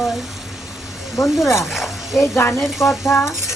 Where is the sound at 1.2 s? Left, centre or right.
Left.